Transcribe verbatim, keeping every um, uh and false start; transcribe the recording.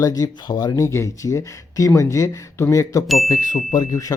जी फवारणी घ्यायची आहे ती म्हणजे तुम्ही एक तर प्रोफेक्स सुपर घेऊ शकता.